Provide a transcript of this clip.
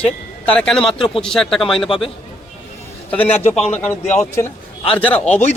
তারা কেন মাত্র 25,000 টাকা মাইনে পাবে? তাদের ন্যায্য পাওনা কেন দেওয়া হচ্ছে না? আর যারা অবৈধ